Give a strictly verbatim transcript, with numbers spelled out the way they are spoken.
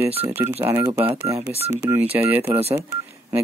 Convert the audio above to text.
Settings आने के बाद यहाँ पे सिंपली नीचे आ जाए थोड़ा सा।